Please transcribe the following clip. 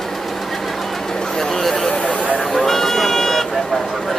Lihat dulu, lihat dulu. Gimana sih nyambung?